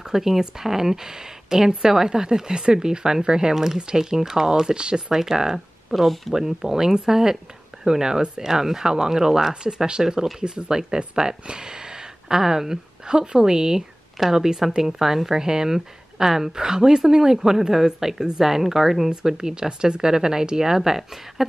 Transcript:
Clicking his pen. And so I thought that this would be fun for him when he's taking calls. It's just like a little wooden bowling set. Who knows how long it'll last, especially with little pieces like this. But hopefully that'll be something fun for him. Probably something like one of those like Zen gardens would be just as good of an idea, but I